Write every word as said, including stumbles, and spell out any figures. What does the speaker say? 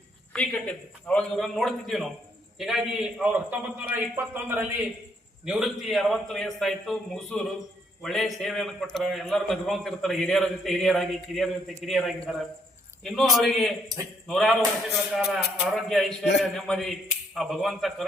Tea ಕಟ್ಟಿದ್ದು. ಅವಾಗ ಇವ್ರನ್ನ ನೋಡ್ತಿದ್ವಿ ನಾವು. ಹೀಗಾಗಿ ಅವ್ರು ಹತ್ತೊಂಬತ್ತು ನೂರ ಇಪ್ಪತ್ತೊಂದರಲ್ಲಿ ನಿವೃತ್ತಿ, ಅರವತ್ತು ವಯಸ್ಸಾಯ್ತು, ಮುಗಿಸೂರು. ಒಳ್ಳೆಯ ಸೇವೆಯನ್ನು ಕೊಟ್ಟರೆ. ಎಲ್ಲರೂ ನಗ್ಕೊಂತಿರ್ತಾರೆ. ಹಿರಿಯರ ಜೊತೆ ಹಿರಿಯರಾಗಿ, ಕಿರಿಯರ ಜೊತೆ ಕಿರಿಯರಾಗಿದ್ದಾರೆ. ಇನ್ನೂ ಅವರಿಗೆ ನೂರಾರು ವರ್ಷಗಳ ಕಾಲ ಆರೋಗ್ಯ, ಐಶ್ವರ್ಯ, ನೆಮ್ಮದಿ ಆ ಭಗವಂತ.